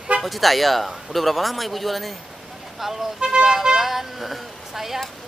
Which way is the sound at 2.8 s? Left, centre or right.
Centre.